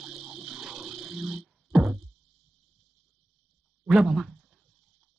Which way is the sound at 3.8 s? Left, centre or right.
Centre.